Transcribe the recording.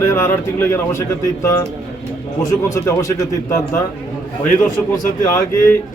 ಏನು 6-6 ತಿಂಗಳಿಗೆ ಏನು ಅವಶ್ಯಕತೆ ಇತ್ತ, ವರ್ಷಕ್ಕೊಂದ್ಸತಿ ಅವಶ್ಯಕತೆ ಇತ್ತ ಅಂತ. 5 ವರ್ಷಕ್ಕೊಂದ್ಸತಿ ಆಗಿ.